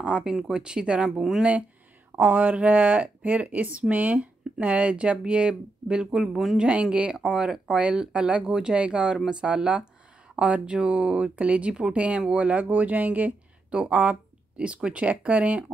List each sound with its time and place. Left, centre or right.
0.2 s speech: centre
2.2 s speech: right